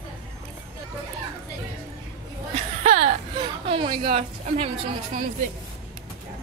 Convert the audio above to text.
Oh my gosh, I'm having so much fun with it.